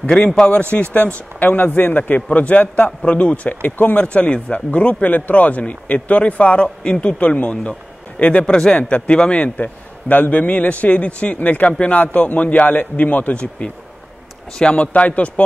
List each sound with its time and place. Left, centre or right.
0.0 s a man's voice: left